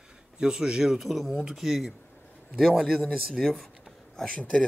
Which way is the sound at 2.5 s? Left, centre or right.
Centre.